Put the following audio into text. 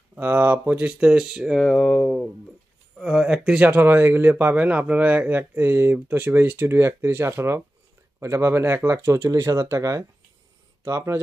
25 23, 31 18 এগুলি পাবেন আপনারা। এই তোশিবা স্টুডিও 31 18 ওইটা পাবেন 1,44,000 টাকায়। তো আপনারা।